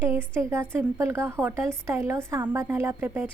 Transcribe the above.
టేస్టీగా సింపుల్గా హోటల్ స్టైల్లో సాంబార్ని ఎలా ప్రిపేర్